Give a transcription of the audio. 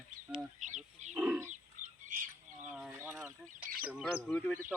ఏమన్నా అంటే.